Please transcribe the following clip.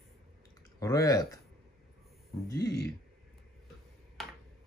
Red. D.